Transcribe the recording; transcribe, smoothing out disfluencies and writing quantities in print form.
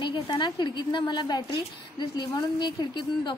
घेताना खिडकीतनं मला बॅटरी दिसली, म्हणून मी खिडकीतून.